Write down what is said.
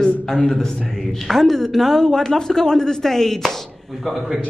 Under the stage. No, I'd love to go under the stage. We've got a quick